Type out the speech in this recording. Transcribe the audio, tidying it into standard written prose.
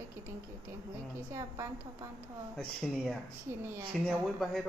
Kiting kiting hwnkhe kisa pantho pantho. Siniya. Siniya. Siniya oi bahai.